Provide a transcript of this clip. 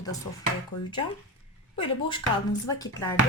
Da sofraya koyacağım. Böyle boş kaldığınız vakitlerde.